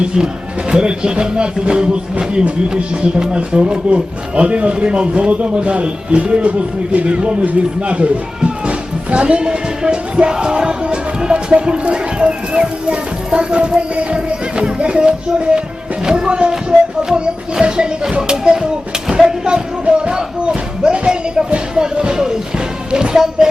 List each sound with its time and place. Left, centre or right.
0.0 s speech: centre
10.3 s music: centre
11.5 s speech: right
19.8 s a sound: right